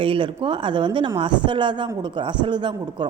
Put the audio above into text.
கையில் இருக்கும். அதை வந்து நம்ம அசலாக தான் கொடுக்குறோம், அசலு தான் கொடுக்குறோம்.